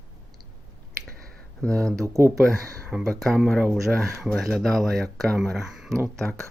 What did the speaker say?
Докупи, аби камера вже виглядала як камера. Ну так.